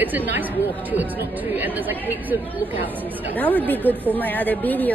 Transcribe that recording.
It's a nice walk too. It's not too, and there's like heaps of lookouts and stuff. That would be good for my other video.